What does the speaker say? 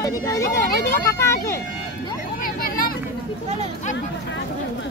ওইদিকে ফাঁকা আছে।